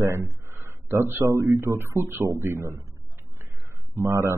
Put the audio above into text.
Zijn, dat zal u tot voedsel dienen. Maar aan